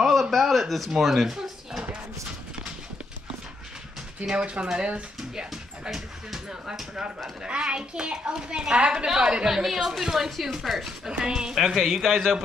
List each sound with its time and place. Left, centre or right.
0.0 s a sound: centre
4.3 s a woman's voice: right
5.5 s dog: centre
7.4 s a woman's voice: right; by 10.9 s centre
11.1 s a woman's voice: centre
11.8 s a man's voice: centre